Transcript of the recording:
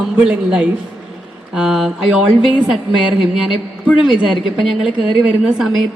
Humble in life. I always admire him. ഞാൻ എപ്പോഴും വിചാരിക്കും, ഇപ്പം ഞങ്ങൾ കയറി വരുന്ന സമയത്ത്.